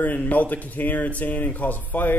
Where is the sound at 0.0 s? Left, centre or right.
Left.